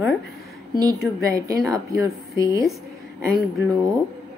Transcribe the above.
Need to brighten up your face and glow.